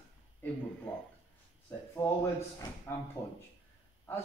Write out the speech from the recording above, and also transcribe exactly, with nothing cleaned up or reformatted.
Inward block. Step forwards and punch. As